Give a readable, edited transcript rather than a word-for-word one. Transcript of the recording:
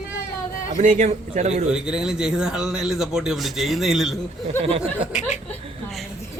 അഭിനയിക്കാൻ ചേട്ടൻ വിടുവോ? ഒരിക്കലെങ്കിലും ചെയ്ത ആളിനെ സപ്പോർട്ട് ചെയ്യാൻ പറ്റും, ചെയ്യുന്നില്ലല്ലോ.